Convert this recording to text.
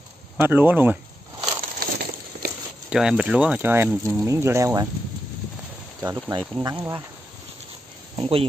Hết lúa luôn rồi. Cho em bịch lúa rồi cho em miếng dưa leo bạn. Trời lúc này cũng nắng quá, không có.